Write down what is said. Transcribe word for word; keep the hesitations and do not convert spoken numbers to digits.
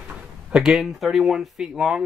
Again, thirty-one feet long.